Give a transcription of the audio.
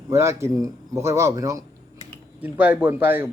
เวลากินบ่ค่อยเว้าพี่น้อง กินไปบ่นไป.